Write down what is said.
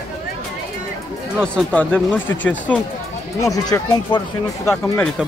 Nu sunt adept, nu știu ce sunt, nu știu ce cumpăr și nu știu dacă merită.